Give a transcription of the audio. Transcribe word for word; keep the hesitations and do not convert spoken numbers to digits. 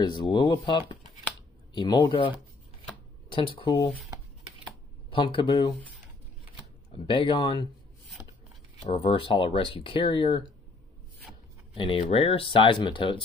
Is Lillipup, Emolga, Tentacool, Pumpkaboo, Bagon, a Reverse Holo Rescue Carrier, and a rare Seismitoad.